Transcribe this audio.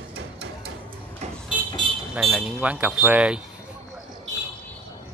Đây là những quán cà phê.